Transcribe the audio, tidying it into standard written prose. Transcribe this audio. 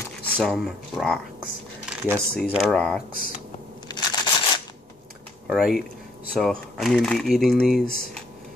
Some rocks. Yes, these are rocks. Alright, so I'm going to be eating these.